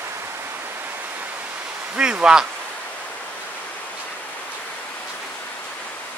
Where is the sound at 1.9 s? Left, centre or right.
Centre.